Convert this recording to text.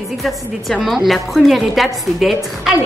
Les exercices d'étirement, la première étape, c'est d'être à l'aise.